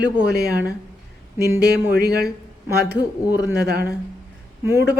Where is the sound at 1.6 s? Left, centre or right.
Right.